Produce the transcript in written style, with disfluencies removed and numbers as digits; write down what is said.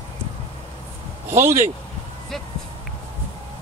Houding. Zit.